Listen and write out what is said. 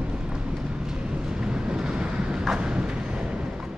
(no speech)